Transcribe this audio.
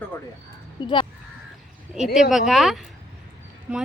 जा. इथे बघा.